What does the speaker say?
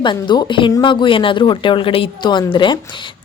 ಬಂದು ಹೆಣ್ಮಗು ಏನಾದರೂ ಹೊಟ್ಟೆ ಒಳಗಡೆ ಇತ್ತು ಅಂದರೆ.